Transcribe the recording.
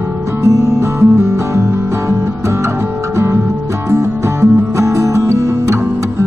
(no speech)